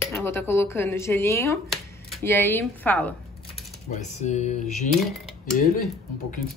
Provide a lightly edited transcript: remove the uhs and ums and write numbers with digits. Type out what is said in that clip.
Eu vou tá colocando gelinho e aí fala. Vai ser gin, ele, um pouquinho de